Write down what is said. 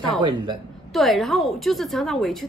太会忍。对，然后就是常常委屈。